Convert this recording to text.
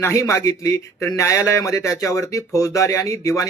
नाही मागितली तर न्यायालयामध्ये त्याच्यावरती फौजदारी आणि दिवाणी.